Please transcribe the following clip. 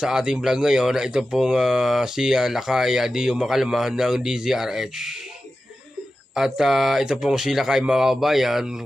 Sa ating vlog ngayon, ito pong si Lakay Dio Macalma ng DZRH. At ito pong si Lakay, mga kababayan,